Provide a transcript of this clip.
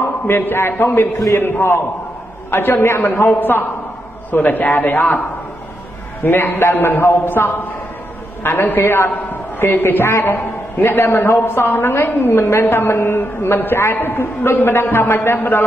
មានឆ្អែតផង មានឃ្លានផង។ អញ្ចឹងអ្នកមិនហូបសោះ សួរតែឆ្អែតអីអត់? អ្នកដែលមិនហូបសោះ អាហ្នឹងគេអត់គេឆ្អែត។ អ្នកដែលមិនហូបសោះហ្នឹងឯង មិនមែនថាមិនឆ្អែត គឺដូចមិនដឹងថាម៉េចដែរ ដល់។